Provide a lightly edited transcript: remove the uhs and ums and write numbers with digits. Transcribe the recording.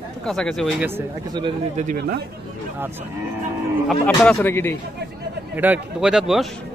তো কাছাকাছি হয়ে গেছে, আর কিছু দিয়ে দিবেন না? আচ্ছা, আপনার আছে নাকি? এটা কয় দাঁত বয়স?